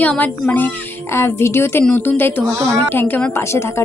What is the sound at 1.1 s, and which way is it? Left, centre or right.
A woman's voice, left.